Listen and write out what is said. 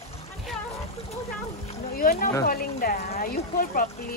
No, you're not falling down. You hold properly.